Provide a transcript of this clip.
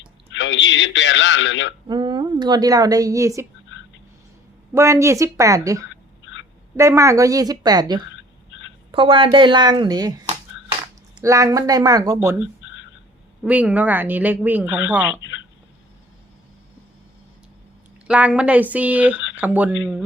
เอา 28 ล้านแล้วเนาะ งวดที่แล้วได้ 20 บ่แม่น 28 ดิ ได้มากกว่า 28 อยู่ เพราะว่าได้ล่างนี่ ล่างมันได้มากกว่าบน วิ่งเนาะค่ะ นี่เลขวิ่งของพ่อ ล่างมันได้ 4 ข้างบน